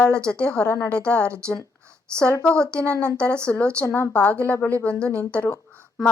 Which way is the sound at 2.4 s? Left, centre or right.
Centre.